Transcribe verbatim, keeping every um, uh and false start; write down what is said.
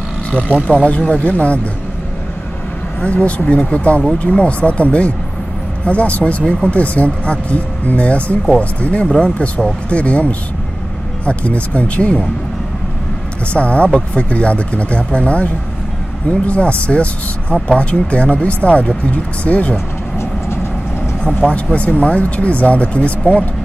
Se eu aponto para lá, a gente não vai ver nada. Mas vou subindo aqui o talude e mostrar também as ações que vem acontecendo aqui nessa encosta. E lembrando, pessoal, que teremos aqui nesse cantinho, ó, essa aba que foi criada aqui na terraplenagem, um dos acessos à parte interna do estádio. Acredito que seja a parte que vai ser mais utilizada aqui nesse ponto.